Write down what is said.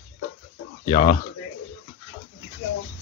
Ja.